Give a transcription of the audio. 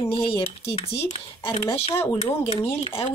ان هي بتدي قرمشه ولون جميل قوي.